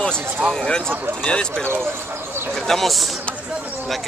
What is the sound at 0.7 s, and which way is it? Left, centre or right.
Speech, centre.